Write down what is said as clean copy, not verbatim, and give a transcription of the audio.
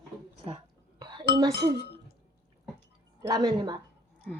자. 이 맛은 라면의 맛.